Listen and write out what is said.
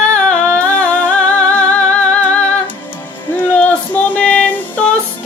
Los momentos.